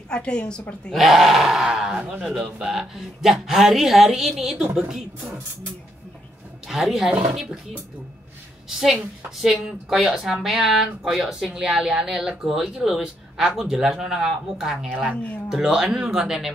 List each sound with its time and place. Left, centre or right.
0.1 s a woman's voice: centre
0.9 s a woman's voice: centre
6.7 s speech: centre
9.4 s speech: centre
14.9 s a woman's voice: centre
15.5 s speech: centre